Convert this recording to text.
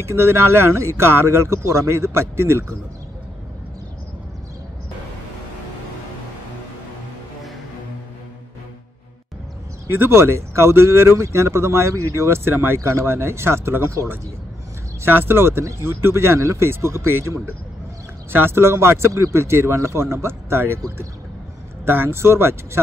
ക്കുന്നതിനാലാണ് ഈ കാറുകൾക്ക് പുറമെ ഇത് പറ്റി നിൽക്കുന്നത്. ഇതുപോലെ കൗതുകകരവും വിജ്ഞാനപ്രദമായ വീഡിയോകൾ സ്ഥിരമായി കാണുവാനായി ശാസ്ത്രലോകം ഫോളോ ചെയ്യുക. ശാസ്ത്രലോകത്തിന് യൂട്യൂബ് ചാനലും ഫേസ്ബുക്ക് പേജുമുണ്ട്. ശാസ്ത്രലോകം വാട്സപ്പ് ഗ്രൂപ്പിൽ ചേരുവാനുള്ള ഫോൺ നമ്പർ താഴെ കൊടുത്തിട്ടുണ്ട്. Thanks for watching.